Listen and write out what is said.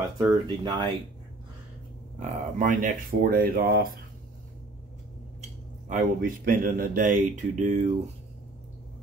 Thursday night, my next 4 days off, I will be spending a day to do.